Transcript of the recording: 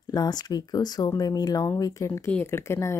Last week. So మేము ఈ long వీకెండ్కి ఎక్కడికైనా